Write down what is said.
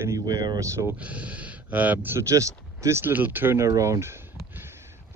Anywhere or so. So just this little turnaround.